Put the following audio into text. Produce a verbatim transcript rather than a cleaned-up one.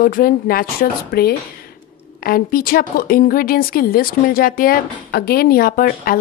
Deodorant natural spray and पीछे आपको ingredients की लिस्ट मिल जाती है। अगेन यहाँ पर।